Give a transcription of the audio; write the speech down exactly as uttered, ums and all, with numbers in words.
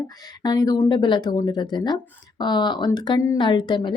ನಾನಿದು ಉಂಡೆ ಬೆಲ್ಲ ತೊಗೊಂಡಿರೋದ್ರಿಂದ ಒಂದು ಕಣ್ಣು ಅಳತೆ ಮೇಲೆ.